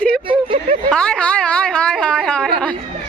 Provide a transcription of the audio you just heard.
Hi hi hi hi hi hi.